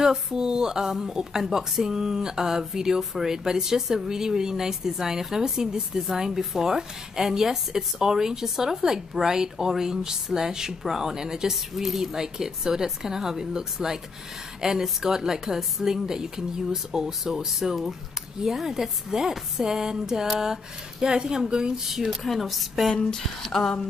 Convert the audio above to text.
Do a full unboxing video for it, but it's just a really, really nice design. I've never seen this design before, and yes, it's orange. It's sort of like bright orange slash brown, and I just really like it. So that's kind of how it looks like, and it's got like a sling that you can use also. So yeah, that's that. And yeah, I think I'm going to kind of spend